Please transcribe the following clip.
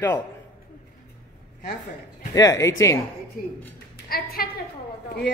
Adult. Half age. Yeah, 18. Yeah, 18. A technical adult. Yeah.